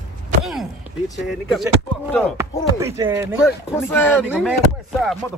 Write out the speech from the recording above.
Bitch ass nigga got me fucked up. Hold on. Bitch ass nigga. Let me get that nigga, man. West side, mother.